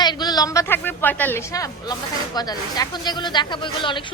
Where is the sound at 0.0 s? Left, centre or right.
Centre.